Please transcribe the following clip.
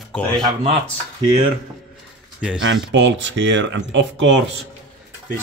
They have nuts here and bolts here, and of course.